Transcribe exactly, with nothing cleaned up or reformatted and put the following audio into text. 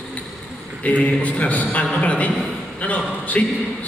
Eh, ostras, mal, ¿no para ti? No, no, ¿sí?